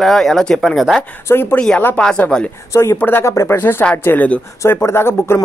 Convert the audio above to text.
ఎలా చెప్పాను కదా. సో ఇప్పుడు ఎలా పాస్ అవ్వాలి? సో ఇప్పుడు దాకా ప్రిపరేషన్ స్టార్ట్ చేయలేదు. సో ఇప్పుడు దాకా బుక్లు.